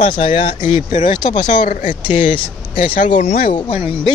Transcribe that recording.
Pasa ya, pero esto ha pasado, es algo nuevo, bueno, invento.